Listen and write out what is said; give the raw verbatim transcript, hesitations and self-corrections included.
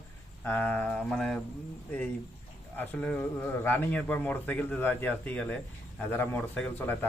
আহ, মানে এই আসলে রানিং এর পর মোটরসাইকেল যাইতে আসতে গেলে আহ, যারা মোটরসাইকেল চালায়।